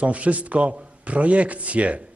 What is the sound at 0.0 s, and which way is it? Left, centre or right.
A man's voice, right.